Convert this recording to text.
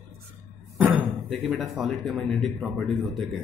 देखिए बेटा, सॉलिड के मैग्नेटिक प्रॉपर्टीज होते कैसे।